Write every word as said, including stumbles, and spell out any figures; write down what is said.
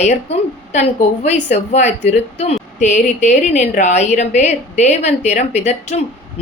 அயர்க்கும் தன் கொவ்வை செவ்வாய் திருத்தும் தேறி தேறி நின்ற ஆயிரம் பேர் தேவன் திறம் பிதற்றும்.